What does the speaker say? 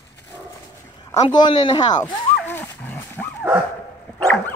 I'm going in the house.